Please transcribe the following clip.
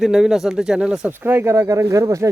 नवीन असाल तर चॅनलला सबस्क्राईब करा, कारण घर बसल्या.